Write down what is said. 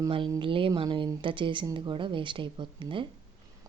మళ్ళీ మనం ఇంత చేసింది కూడా వేస్ట్ అయిపోతుంది.